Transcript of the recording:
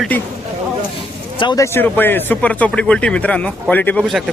गोल्टी 1400 रुपये. सुपर चोपडी गोल्टी मित्रांनो, क्वालिटी बघू शकता.